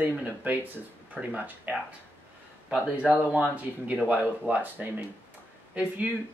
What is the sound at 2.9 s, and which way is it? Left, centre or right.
Speech, right.